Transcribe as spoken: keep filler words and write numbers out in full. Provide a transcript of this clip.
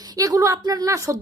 এগুলো আপনার না সহ্য।